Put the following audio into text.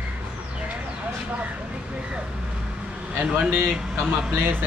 And one day come a place.